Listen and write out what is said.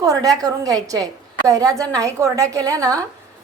कोरड्या करून घ्यायच्या आहेत. कैऱ्या जर नाही कोरड्या केल्या ना.